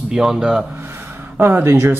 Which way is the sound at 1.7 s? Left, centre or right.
Right.